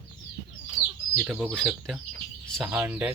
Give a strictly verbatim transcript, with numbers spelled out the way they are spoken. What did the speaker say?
इथं बघू शकता, सहा अंडे आहेत.